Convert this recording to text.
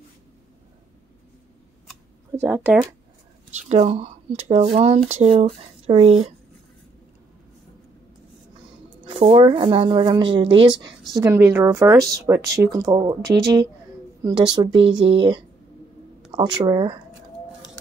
Put that there. Let's go 1, 2, 3, 4, and then we're going to do these. This is going to be the reverse, which you can pull Gigi. And this would be the ultra rare.